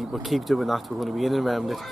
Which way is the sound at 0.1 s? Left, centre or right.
Centre.